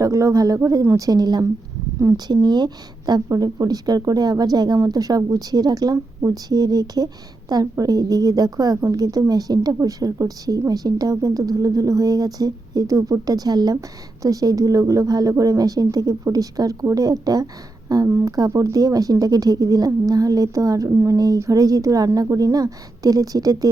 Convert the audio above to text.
গুলো ভালো করে মুছে নিলাম। মুছে নিয়ে তারপরে পরিষ্কার করে আবার জায়গা মতো সব গুছিয়ে রাখলাম। গুছিয়ে রেখে তারপরে এদিকে দেখো এখন কিন্তু মেশিনটা পরিষ্কার করছি। মেশিনটাও কিন্তু ধুলো ধুলো হয়ে গেছে, যেহেতু উপরটা ঝাড়লাম, তো সেই ধুলোগুলো ভালো করে মেশিন থেকে পরিষ্কার করে একটা কাপড় দিয়ে মেশিনটাকে ঢেকে দিলাম। নাহলে তো আর মানে এই ঘরে যেহেতু রান্না করি না, তেলের ছিটে তেল।